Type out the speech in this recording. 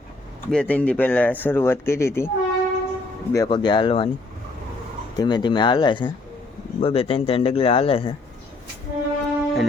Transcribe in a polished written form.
2-3 દી પહેલાં શરૂઆત કરી હતી બે પગે હાલવાની. ધીમે ધીમે હાલે છે, બે બે ત્રણ ત્રણ ડગલે હાલે છે. અને